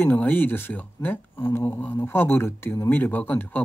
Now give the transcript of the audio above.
いのがいいですよ。ね。ファブルっていうの見ればわかるんですよ。ファ